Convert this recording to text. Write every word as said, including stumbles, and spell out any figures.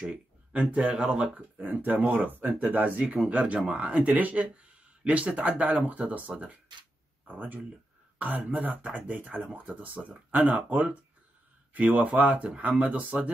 شيء، أنت غرضك، أنت مغرض، أنت دازيك من غير جماعة، أنت ليش ليش تتعدى على مقتدى الصدر؟ الرجل قال ماذا تعديت على مقتدى الصدر؟ أنا قلت في وفاة محمد الصدر.